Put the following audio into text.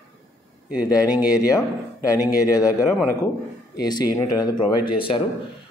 ఇది dining area. Dining area దగ్గర మనకు ఏసీ యూనిట్ అనేది ప్రొవైడ్ చేశారు.